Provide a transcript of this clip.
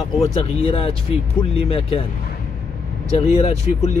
وتغييرات في كل مكان، تغييرات في كل.